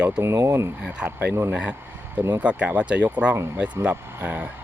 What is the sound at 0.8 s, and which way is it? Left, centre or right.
Speech, centre.